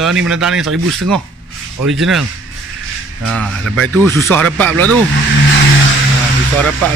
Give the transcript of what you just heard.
Ni mendatang ni 1,500 original. Ha, lepas tu susah dapat pula tu. Ha, susah dapat.